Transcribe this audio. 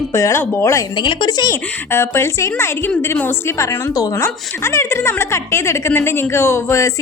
പേളോ ബോളോ എന്തെങ്കിലുമൊക്കെ ഒരു chain, pearl chain എന്നായിരിക്കും ഇതിന് മോസ്റ്റ്ലി പറയണമെന്ന് തോന്നണം. അതെടുത്തിട്ട് നമ്മൾ കട്ട് ചെയ്തെടുക്കുന്നുണ്ട്. നിങ്ങൾക്ക്.